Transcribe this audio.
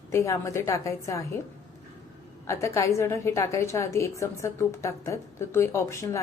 ते ह्यामध्ये टाकायचं आहे. आता काही जण हे टाकायच्या आधी 1 चमचा तूप टाकतात, तर तो ऑप्शनल.